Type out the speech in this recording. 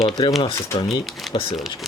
Отримана в составній посилочці.